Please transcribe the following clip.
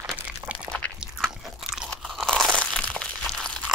(no speech)